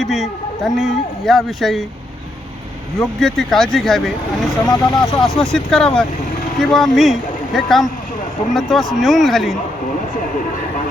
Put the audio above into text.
बी त्यांनी याविषयी योग्य ती काळजी घ्यावी आणि समाजाला असं आश्वासित करावं की बा मी हे काम पूर्णत्वास नेऊन घालीन.